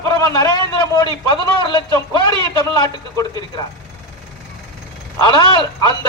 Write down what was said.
பிரதமர் நரேந்திர மோடி 11 லட்சம் கோடியை தமிழ்நாட்டுக்கு கொடுத்திருக்கிறார். ஆனால் அந்த